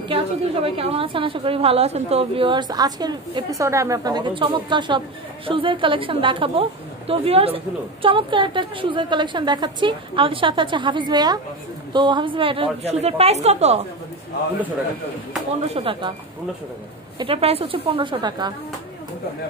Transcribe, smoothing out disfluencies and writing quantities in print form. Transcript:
কেমন আছেন সবাই? কেমন আছেন? আশা করি ভালো আছেন। তো ভিউয়ার্স, আজকের এপিসোডে আমি আপনাদেরকে চমৎকার সব শুজের কালেকশন দেখাবো। তো ভিউয়ার্স, চমৎকার একটা শুজের কালেকশন দেখাচ্ছি। আমাদের সাথে আছে হাফিজ ভাইয়া। তো হাফিজ ভাইয়া, এটা শুজের প্রাইস কত? 1500 টাকা। 1500 টাকা। 1500 টাকা। এটার প্রাইস হচ্ছে 1500 টাকা।